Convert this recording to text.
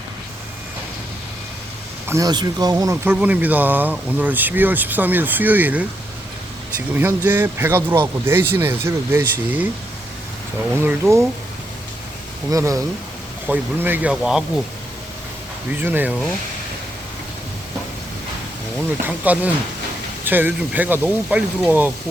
안녕하십니까, 호남 털본입니다. 오늘은 12월 13일 수요일, 지금 현재 배가 들어왔고 4시네요. 새벽 4시. 자, 오늘도 보면은 거의 물메기하고 아구 위주네요. 오늘 단가는 제가 요즘 배가 너무 빨리 들어와갖고.